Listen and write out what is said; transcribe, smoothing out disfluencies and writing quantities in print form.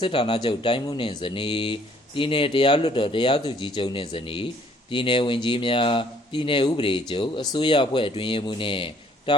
စစ်ဌာနချုပ်တိုင်းမှူးနှင့်ဇနီးပြည်နယ်တရားလွှတ်တော်တရားသူကြီးချုပ်နှင့်ဇနီးပြည်နယ်ဝန်ကြီးများပြည်နယ်ဥပဒေချုပ်အစိုးရအဖွဲ့အတွင်းရေးမှူးနှင့်တာ။